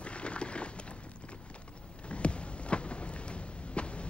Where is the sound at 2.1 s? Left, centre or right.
Left.